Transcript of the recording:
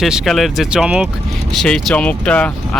শেষকালের যে চমক, সেই চমকটা।